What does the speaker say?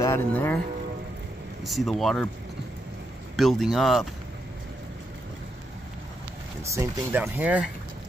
That in there. You see the water building up. And same thing down here.